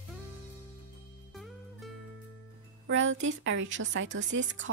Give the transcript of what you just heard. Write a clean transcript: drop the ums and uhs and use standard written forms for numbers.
Relative erythrocytosis